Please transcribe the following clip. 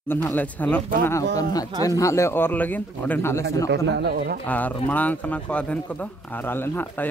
ᱱᱟᱦᱟᱜ ᱞᱮ ᱥᱮᱱᱚᱜ ᱠᱟᱱᱟ, ᱚᱠᱟ ᱱᱟᱦᱟᱜ ᱪᱮᱱ ᱱᱟᱦᱟᱜ ᱞᱮ ᱚᱨ ᱞᱟᱹᱜᱤᱫ, ᱚᱸᱰᱮ ᱱᱟᱦᱟᱜ ᱞᱮ ᱥᱮᱱᱚᱜ ᱠᱟᱱᱟ᱾ ᱟᱨ ᱢᱟᱲᱟᱝ ᱠᱟᱱᱟ ᱠᱚ ᱟᱫᱷᱮᱱ ᱠᱚᱫᱚ, ᱟᱨ ᱟᱞᱮ ᱱᱟᱦᱟᱜ ᱛᱟᱭᱚᱢ᱾